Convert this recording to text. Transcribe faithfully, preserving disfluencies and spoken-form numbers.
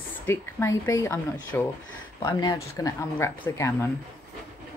Stick maybe, I'm not sure. But I'm now just going to unwrap the gammon.